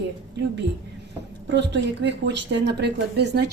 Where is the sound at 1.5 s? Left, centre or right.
Right.